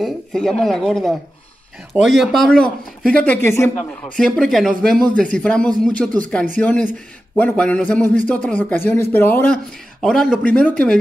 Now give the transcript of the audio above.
Se llama La Gorda. Oye, Pablo, fíjate que siempre que nos vemos desciframos mucho tus canciones. Bueno, cuando nos hemos visto otras ocasiones, pero ahora lo primero que me